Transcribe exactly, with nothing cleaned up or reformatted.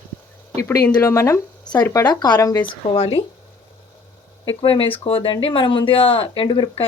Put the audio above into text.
ఇప్పుడు ఇందులో మనం సరిపడా కారం వేసుకోవాలి. ఎక్కువ ఏం వేసుకోవద్దండి, మనం ముందుగా ఎండుమిరపకాయలు.